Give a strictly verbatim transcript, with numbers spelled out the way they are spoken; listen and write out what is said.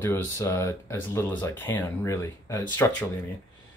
Do as, uh, as little as I can, really, uh, structurally, I mean.